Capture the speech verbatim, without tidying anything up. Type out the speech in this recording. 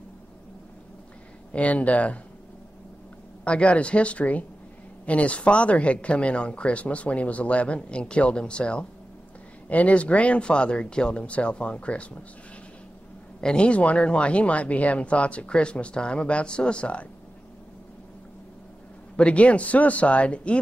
And uh, I got his history, and his father had come in on Christmas when he was eleven and killed himself. And his grandfather had killed himself on Christmas. And he's wondering why he might be having thoughts at Christmas time about suicide. But again, suicide, even